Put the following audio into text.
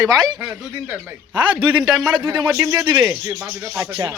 ভাই। হ্যাঁ, 2 দিন টাইম ভাই। হ্যাঁ, 2 দিন টাইম মানে 2 দিন মধ্যে ডিম দিয়ে দিবে। জি, মাদিরা। আচ্ছা।